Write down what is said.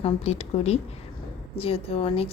Complete করি, যেহেতু অনেক।